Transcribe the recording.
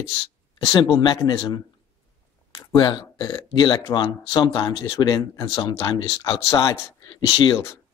It's a simple mechanism where the electron sometimes is within and sometimes is outside the shield.